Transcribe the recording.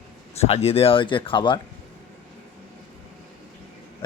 সাজিয়ে দেওয়া হয়েছে খাবার।